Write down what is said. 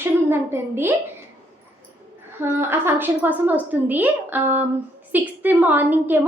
ఉందంటండి. ఆ ఫంక్షన్ కోసం వస్తుంది. 6th morning ఏమో.